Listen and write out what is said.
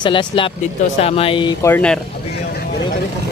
Sa last lap dito sa may corner.